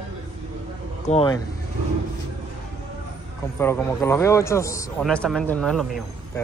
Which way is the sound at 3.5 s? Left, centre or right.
Centre.